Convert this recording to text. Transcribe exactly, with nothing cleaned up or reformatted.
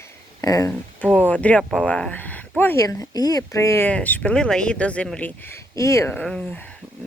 Е, Подряпала пагін і пришпилила її до землі. І е,